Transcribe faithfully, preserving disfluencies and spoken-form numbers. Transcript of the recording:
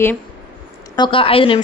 ఒక ఐదు నిమిషాలు.